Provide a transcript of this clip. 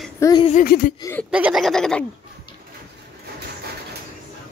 Taga, taga, taga, taga.